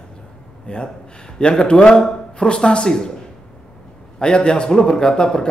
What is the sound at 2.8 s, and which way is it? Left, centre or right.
Speech, centre.